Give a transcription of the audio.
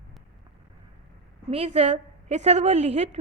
मी जर हे सर्व लिहित.